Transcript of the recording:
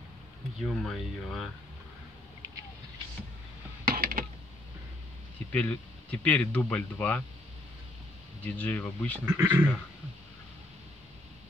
Ё-моё, а. Теперь дубль 2. Диджей в обычных очках.